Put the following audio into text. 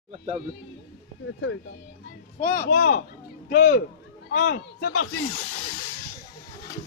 La table. 3, 2, 1, c'est parti.